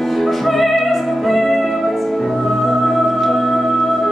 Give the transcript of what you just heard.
Жизнь.